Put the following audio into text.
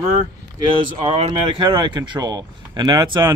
Is our automatic headright control, and that's on